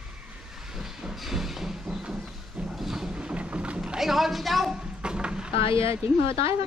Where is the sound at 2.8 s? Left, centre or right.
Centre.